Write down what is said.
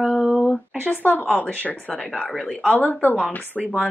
I just love all the shirts that I got, really. All of the long sleeve ones.